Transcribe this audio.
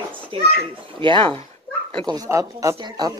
Staircase. Yeah. It goes up, up, up.